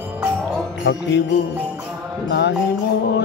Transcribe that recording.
ଠକିବୁ ନାହିଁ।